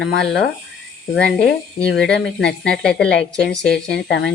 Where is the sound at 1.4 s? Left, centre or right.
Left.